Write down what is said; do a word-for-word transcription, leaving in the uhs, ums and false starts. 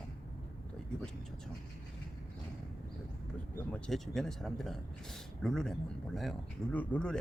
또 입어주면 좋죠. 어, 뭐 제 주변의 사람들은 룰루레몬 몰라요. 룰루, 룰루레.